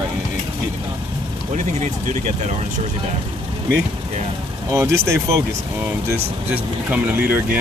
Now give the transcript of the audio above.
And compete again. What do you think you need to do to get that orange jersey back? Me? Yeah. Just stay focused. Just becoming a leader again.